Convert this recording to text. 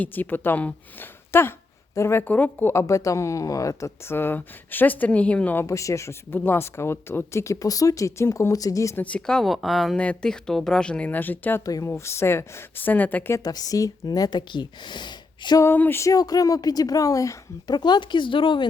Типу там, та, рве коробку, або там этот, шестерні гівно, або ще щось. Будь ласка, от тільки по суті, тим, кому це дійсно цікаво, а не тих, хто ображений на життя, то йому все не таке та всі не такі. Що ми ще окремо підібрали? Прокладки здорові.